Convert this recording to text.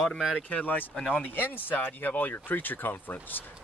Automatic headlights, and on the inside you have all your creature comforts.